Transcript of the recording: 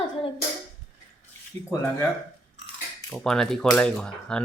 તીખો લાગે. પપ્પાને તીખો લાગ્યો.